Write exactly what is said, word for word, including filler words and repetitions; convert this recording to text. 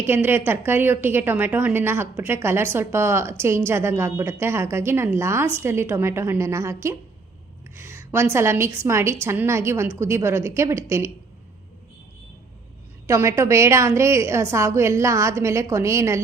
ಏಕೆಂದರೆ ತರಕಾರಿಯೊಟ್ಟಿಗೆ ಟೊಮೆಟೊ ಹಣ್ಣನ್ನು ಹಾಕ್ಬಿಟ್ರೆ ಕಲರ್ ಸ್ವಲ್ಪ ಚೇಂಜ್ ಆದಂಗೆ ಆಗಿಬಿಡುತ್ತೆ. ಹಾಗಾಗಿ ನಾನು ಲಾಸ್ಟಲ್ಲಿ ಟೊಮೆಟೊ ಹಣ್ಣನ್ನು ಹಾಕಿ ಒಂದು ಸಲ ಮಿಕ್ಸ್ ಮಾಡಿ ಚೆನ್ನಾಗಿ ಒಂದು ಕುದಿ ಬರೋದಕ್ಕೆ ಬಿಡ್ತೀನಿ. ಟೊಮೆಟೊ ಬೇಡ ಅಂದರೆ ಸಾಗು ಎಲ್ಲ ಆದಮೇಲೆ ಕೊನೆಯಲ್ಲಿ.